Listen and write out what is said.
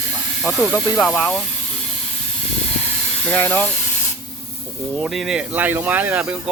เอาสูบต้องตีบ่าวาวเป็นไงน้อง โอ้โห นี่ไล่ลงมานี่นะเป็น